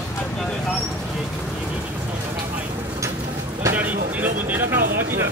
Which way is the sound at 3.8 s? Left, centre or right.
Right.